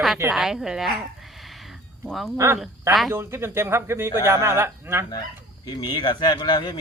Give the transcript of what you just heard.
คักหลายพุ่นแล้ว หัวงู อ่ะตามไปดูคลิปเต็มๆครับคลิปนี้ก็ยาวมากแล้วนะ พี่หมีกับแซ่บไปแล้วพี่หมี